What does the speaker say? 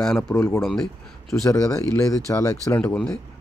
Plan approval కూడా ఉంది. చూశారు కదా, ఇల్లు అయితే చాలా ఎక్సలెంట్గా ఉంది.